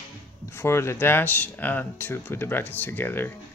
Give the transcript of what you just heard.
For the dash and to put the brackets together.